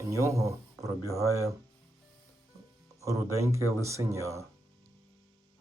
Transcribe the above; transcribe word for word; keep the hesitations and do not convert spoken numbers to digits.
Нього пробігає руденьке лисеня.